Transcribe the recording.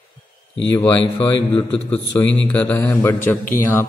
ये wifi Bluetooth कुछ show ही नहीं कर रहा है, बट जबकि यहाँ।